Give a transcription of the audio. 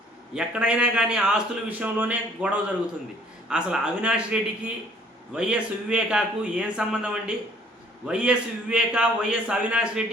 ఎక్కడైనా కానీ ఆస్తుల విషయంలోనే గొడవ జరుగుతుంది. అసలు అవినాష్ రెడ్డికి వైఎస్ వివేకాకు ఏం సంబంధం అండి? వైఎస్ వివేక, వైఎస్ అవినాష్ రెడ్డి.